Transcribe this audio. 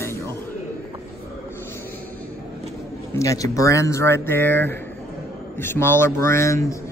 Manual. You got your Brens right there, your smaller Brens.